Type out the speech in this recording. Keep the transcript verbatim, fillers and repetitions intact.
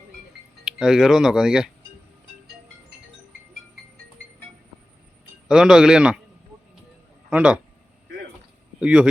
അത് കയറുമെന്ന് നോക്കാം. നിൽക്കേ. അതുണ്ടോ കിളിയണ്ണ? ഉണ്ടോ? അയ്യോ.